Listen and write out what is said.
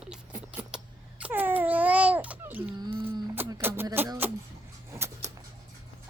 May camera daw eh.